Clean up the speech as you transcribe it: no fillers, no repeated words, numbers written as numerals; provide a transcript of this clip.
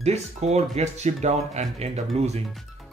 This score gets chipped down and end up losing.